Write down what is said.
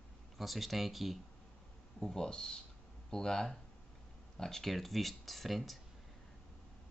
Vocês têm aqui o vosso polegar, lado esquerdo visto de frente.